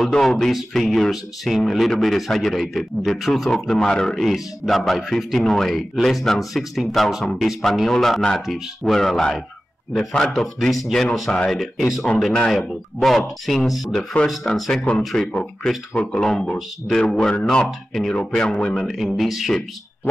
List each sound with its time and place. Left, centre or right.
0.0 s speech: centre
18.9 s speech: centre